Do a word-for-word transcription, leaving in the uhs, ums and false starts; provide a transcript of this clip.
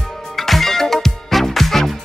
(no speech)